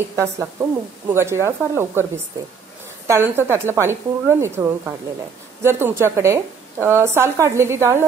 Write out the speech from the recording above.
1 तास लागतो. मुगाची डाळ फार लवकर भिजते. त्यानंतर त्यातलं पाणी पूर्ण निथळून काढलेलं आहे. जर तुमच्याकडे साल काढलेली डाळ